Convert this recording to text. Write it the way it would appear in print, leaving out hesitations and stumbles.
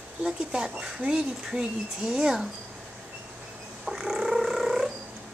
Look at that pretty, pretty tail.